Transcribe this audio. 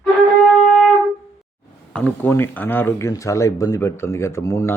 అనుకోని అనారోగ్యం చాలా ఇబ్బంది పెడుతుంది గత 3-4.